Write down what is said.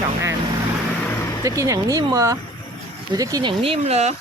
สองอัน จะกินอย่างนิ่มเหรอ หรือจะกินอย่างนิ่มเลย